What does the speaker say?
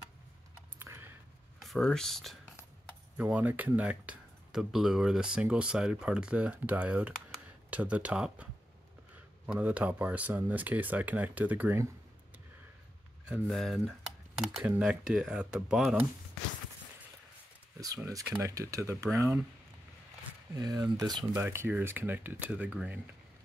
First, you'll want to connect the blue, or the single-sided part of the diode, to the top, one of the top bars. So in this case, I connect to the green. And then you connect it at the bottom. This one is connected to the brown, and this one back here is connected to the green.